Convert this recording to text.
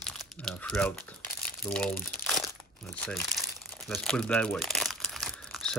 throughout the world, let's say. Let's put it that way.